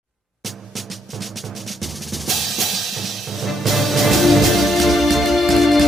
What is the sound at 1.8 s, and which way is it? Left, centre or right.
Drum kit, centre.